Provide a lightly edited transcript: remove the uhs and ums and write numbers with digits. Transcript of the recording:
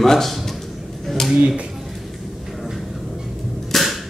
Much. Weak.